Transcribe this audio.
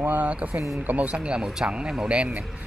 Các phiên có màu sắc như là màu trắng này, màu đen này.